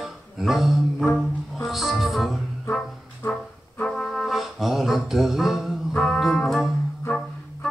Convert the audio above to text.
L'amour s'affole à l'intérieur de moi.